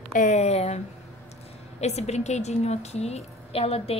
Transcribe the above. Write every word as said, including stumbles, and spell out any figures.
É, esse brinquedinho aqui, ela de,